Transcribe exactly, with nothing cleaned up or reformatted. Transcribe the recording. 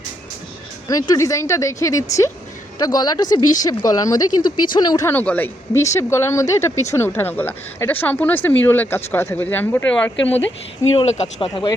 আমি একটু ডিজাইনটা দেখিয়ে দিচ্ছি। এটা গলাটা হচ্ছে ভি শেপ গলার মধ্যে, কিন্তু পিছনে উঠানো গলাই, ভি শেপ গলার মধ্যে এটা পিছনে উঠানো গলা। এটা সম্পূর্ণ হচ্ছে মিরলের কাজ করা থাকবে, এমব্রয়ডারি ওয়ার্কের মধ্যে মিরলের কাজ করা থাকবে।